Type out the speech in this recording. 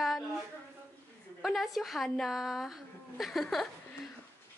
Und da ist Johanna.